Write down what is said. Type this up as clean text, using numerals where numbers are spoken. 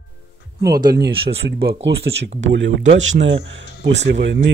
Ну а дальнейшая судьба косточек более удачная. После войны